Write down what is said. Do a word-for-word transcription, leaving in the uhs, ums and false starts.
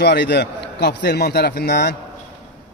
Var idi qapıçı Elman tərəfindən.